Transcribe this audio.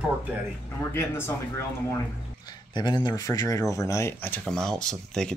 Pork Daddy. And we're getting this on the grill in the morning. They've been in the refrigerator overnight. I took them out so that they could